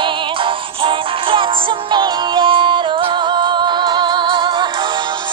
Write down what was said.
Can't get to me at all.